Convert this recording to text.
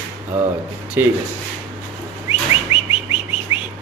ওকে, ঠিক আছে।